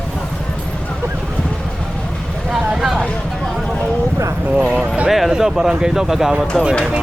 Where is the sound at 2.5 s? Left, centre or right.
Centre.